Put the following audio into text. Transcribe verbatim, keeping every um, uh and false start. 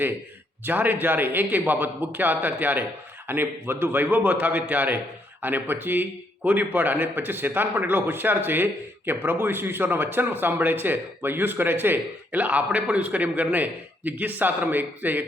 જ્યારે જ્યારે એક એક બાબત મુખ્ય હતા ત્યારે અને વધુ વૈભવ બતાવે ત્યારે અને પછી કોરી પડ. અને પછી શેતાન પણ એટલો હોશિયાર છે કે પ્રભુ ઈસુ ઈશ્વરના વચન સાંભળે છે, યુઝ કરે છે, એટલે આપણે પણ યુઝ કરીએ એમ કરીને જે ગીત શાસ્ત્રમાં એક એક.